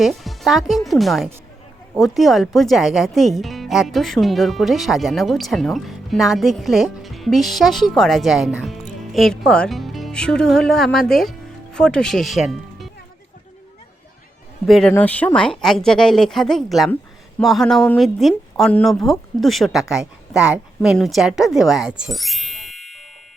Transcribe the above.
তা কিন্তু নয়, অতি অল্প জায়গাতেই এত সুন্দর করে সাজানো গোছানো না দেখলে বিশ্বাসই করা যায় না। এরপর শুরু হলো আমাদের ফটো সেশন। বেরোনোর সময় এক জায়গায় লেখা দেখলাম, মহানবমীর দিন অন্নভোগ 200 টাকায়, তার মেনু চার্টও দেওয়া আছে।